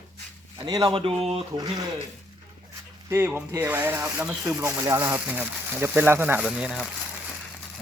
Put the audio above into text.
อันนี้เรามาดูถุง ที่ผมเทไว้นะครับ แล้วมันซึมลงไปแล้วนะครับนี่ครับ มันจะเป็นลักษณะแบบนี้นะครับ